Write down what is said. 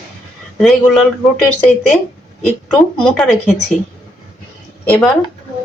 Regular রুটির চাইতে একটু মোটা রেখেছি। এবার।